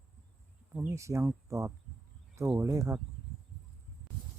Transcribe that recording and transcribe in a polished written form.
บ่มีเสียงตอบโต้เลยครับ